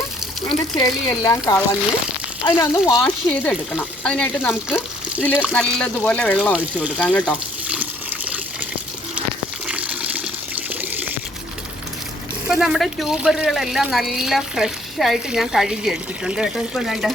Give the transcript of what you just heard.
അതിന്റെ ചെളിയെല്ലാം കളഞ്ഞ് അതിനൊന്ന് വാഷ് ചെയ്തെടുക്കണം. അതിനായിട്ട് നമുക്ക് ഇതിൽ നല്ലതുപോലെ വെള്ളം ഒഴിച്ചു കൊടുക്കാം കേട്ടോ. ഇപ്പം നമ്മുടെ ട്യൂബറുകളെല്ലാം നല്ല ഫ്രഷായിട്ട് ഞാൻ കഴുകി എടുത്തിട്ടുണ്ട് കേട്ടോ. ഇപ്പോൾ വേണ്ട.